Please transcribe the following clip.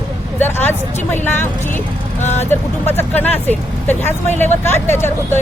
जर आजची महिला आमची जर कुटुंबाचा कणा असेल तर ह्याच महिलेवर का अत्याचार होतोय?